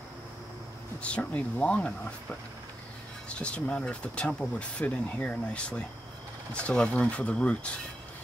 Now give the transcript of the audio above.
It's certainly long enough, but it's just a matter if the temple would fit in here nicely and still have room for the roots.